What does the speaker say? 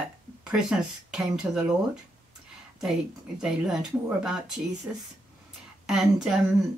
Prisoners came to the Lord. They learned more about Jesus. And